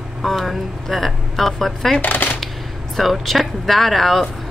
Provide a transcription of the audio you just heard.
on the e.l.f. website. So check that out.